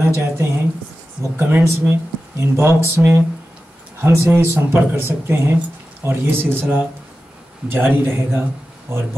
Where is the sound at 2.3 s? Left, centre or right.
Right.